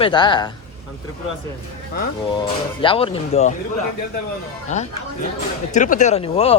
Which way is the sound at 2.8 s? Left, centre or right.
Centre.